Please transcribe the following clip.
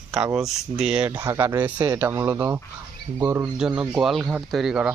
কাগজ দিয়ে ঢাকা রয়েছে। এটা মূলত গরুর জন্য গোয়ালঘর তৈরি করা।